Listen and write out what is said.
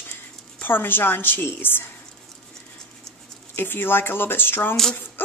Parmesan cheese. If you like a little bit stronger,